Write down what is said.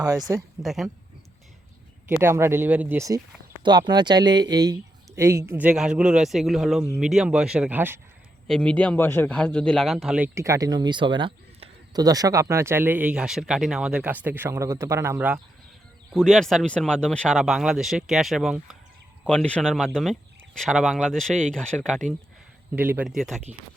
হয়েছে, দেখেন কেটে আমরা ডেলিভারি দিয়েছি। তো আপনারা চাইলে এই যে ঘাসগুলো রয়েছে এগুলো হলো মিডিয়াম বয়সের ঘাস। এই মিডিয়াম বয়সের ঘাস যদি লাগান তাহলে একটি কাটিনও মিস হবে না। তো দর্শক, আপনারা চাইলে এই ঘাসের কাটিন আমাদের কাছ থেকে সংগ্রহ করতে পারেন। আমরা কুরিয়ার সার্ভিসের মাধ্যমে সারা বাংলাদেশে ক্যাশ এবং কন্ডিশনের মাধ্যমে সারা বাংলাদেশে এই ঘাসের কাটিন ডেলিভারি দিয়ে থাকি।